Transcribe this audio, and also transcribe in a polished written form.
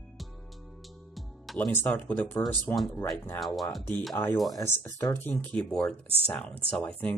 Let me start with the first one right now, the iOS 13 keyboard sound. So I think